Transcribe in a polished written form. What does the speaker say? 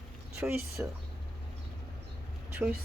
초이스.